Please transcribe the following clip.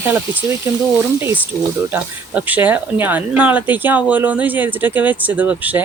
തിളപ്പിച്ച് വെക്കും തോറും ടേസ്റ്റ് കൂടും കേട്ടോ. പക്ഷേ ഞാൻ നാളത്തേക്ക് ആവുമല്ലോ എന്ന് വിചാരിച്ചിട്ടൊക്കെ വെച്ചത്. പക്ഷേ.